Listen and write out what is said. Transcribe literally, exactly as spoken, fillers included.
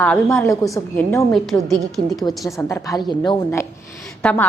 అభిమానుల కోసం ఎన్నో మెట్లు దిగి కిందికి వచ్చిన సందర్భాలు ఎన్నో ఉన్నాయి. తమ.